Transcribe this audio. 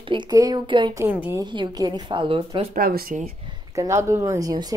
Expliquei o que eu entendi e o que ele falou, trouxe pra vocês. Canal do Luanzinho.